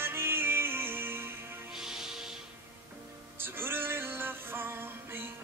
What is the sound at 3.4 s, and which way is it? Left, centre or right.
Music, right.